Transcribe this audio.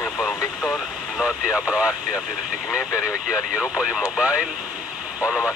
Uniform Victor, νότια προάστια αυτή τη στιγμή, περιοχή Αργυρούπολη, Mobile, όνομα.